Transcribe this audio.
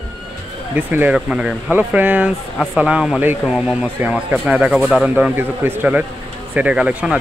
বিসমিল্লাহির রহমানির রহিম। Hello friends, আসসালামু আলাইকুম। মোহাম্মদ সিয়াম। আজকে আপনারা দেখাবো দারুণ দারুণ কিছু ক্রিস্টালের সেটের কালেকশন। আর